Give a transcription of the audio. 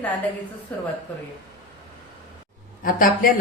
लगेचच सुरुवात करूया. आता आपल्याला.